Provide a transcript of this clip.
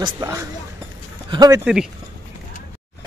रास्ता। अबे तेरी।